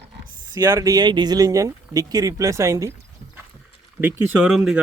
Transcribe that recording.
CRDI diesel engine, dickey replace అయింది. Dicky షోరూమ్ది.